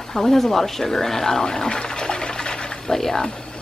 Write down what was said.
Probably has a lot of sugar in it, I don't know. But yeah.